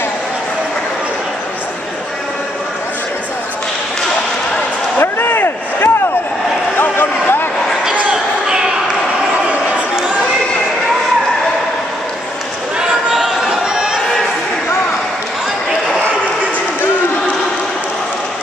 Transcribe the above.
There it is! Go! Don't go to your back.